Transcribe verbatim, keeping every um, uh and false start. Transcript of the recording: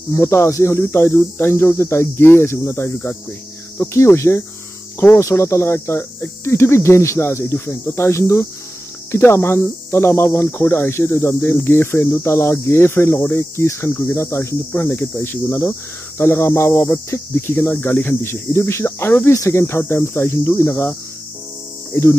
মতা আছে হ'লেও তাই তাই নিজৰ তাই গে আছে কোনা তাই ৰিগাৰ্ড কৰে। তো কি হৈছে, ঘৰৰ ওচৰত তাৰ লগা একটা এইটো বি গে নিচিনা আছে এইটো ফ্ৰেণ্ড। তো তাই যোনটো কেতিয়া আমাৰ তালা আমা বান ঘৰতে আহিছে, তো একদম গে ফ্ৰেণ্ডটো তালা গে ফ্ৰেণ্ড লগতে কিছ খান কৰি কিনে তাই যোনটো পুৰা নেকেট পাইছে কোনা। তো তাৰ লগা মা বাবা ঠিক দেখি কিনে গালি খান দিছে। এইটো পিছত আৰু B second third time তাই যোনটো এনেকা এইটো।